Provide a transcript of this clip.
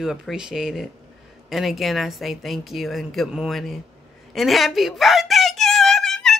Appreciate it. And again, I say thank you and good morning. And happy birthday, Gil! Happy